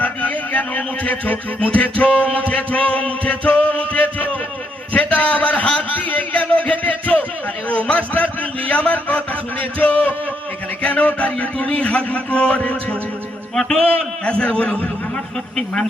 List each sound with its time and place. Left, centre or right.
0.0 s music: left
1.6 s a man's voice: left
5.9 s a man's voice: left
6.3 s a man's voice: left
14.3 s speech: left
15.5 s speech: centre